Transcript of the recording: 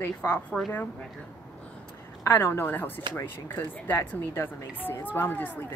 They fought for them. I don't know in the whole situation, because that to me doesn't make sense. But I'm gonna just leave it.